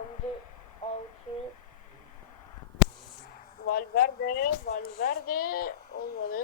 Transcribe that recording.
Altı. Valverde, Valverde olmadı.